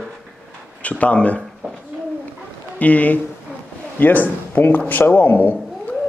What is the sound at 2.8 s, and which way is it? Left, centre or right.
Speech, left.